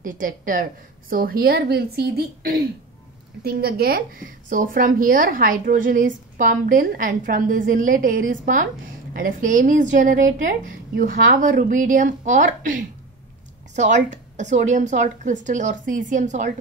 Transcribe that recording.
detector. So here we'll see the thing again. So from here hydrogen is pumped in and from this inlet air is pumped and a flame is generated. You have a rubidium or salt, sodium salt crystal or cesium salt.